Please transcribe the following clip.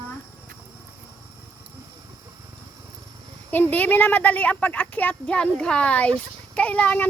Hindi minamadali ang pag-akyat dyan, guys. Kailangan